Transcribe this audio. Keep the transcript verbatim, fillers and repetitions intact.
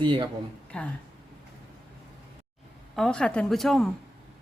ครับผม ค่ะ อ๋อค่ะท่านผู้ชม